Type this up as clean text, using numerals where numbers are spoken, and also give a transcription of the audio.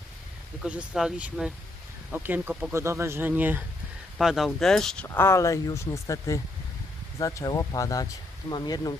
Wykorzystaliśmy okienko pogodowe, że nie padał deszcz, ale już niestety zaczęło padać. Tu mam jedną.